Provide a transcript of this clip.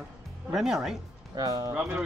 Remia, right?